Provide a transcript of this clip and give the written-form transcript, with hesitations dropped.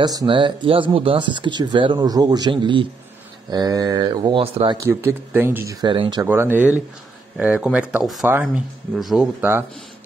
Né? E as mudanças que tiveram no jogo Genly. Eu vou mostrar aqui o que que tem de diferente agora nele, como é que tá o farm no jogo, tá?